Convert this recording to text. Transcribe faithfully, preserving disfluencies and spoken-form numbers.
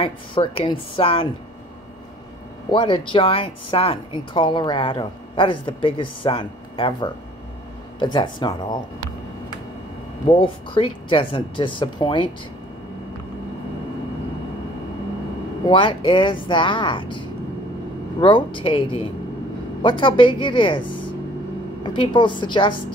Frickin' sun. What a giant sun in Colorado. That is the biggest sun ever. But that's not all. Wolf Creek doesn't disappoint. What is that? Rotating. Look how big it is. And people suggest